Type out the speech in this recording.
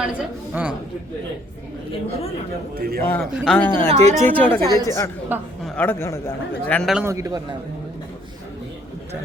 ആ ആ ആ ചേച്ചി, ചേച്ചി അവിടെ, ചേച്ചി അവിടെ കാണും കാണും. രണ്ടാളും നോക്കിയിട്ട് പറഞ്ഞാൽ മതി.